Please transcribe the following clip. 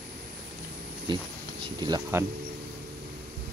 Ini masih di lahan.